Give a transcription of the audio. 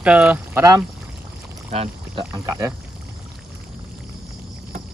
Kita padam dan kita angkat ya.